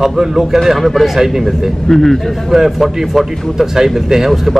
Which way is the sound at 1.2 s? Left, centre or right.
Centre.